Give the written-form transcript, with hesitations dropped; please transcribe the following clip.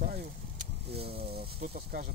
Кто-то скажет.